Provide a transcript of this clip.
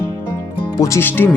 25টি।